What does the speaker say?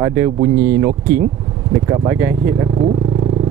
Ada bunyi knocking dekat bahagian head aku.